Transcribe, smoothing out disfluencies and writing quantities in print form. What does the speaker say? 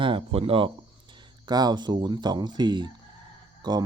5 ผลออก 9024 ก็